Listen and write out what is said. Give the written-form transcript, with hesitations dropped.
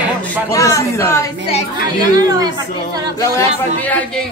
Yo no lo voy a partir, solo La voy a partir a alguien.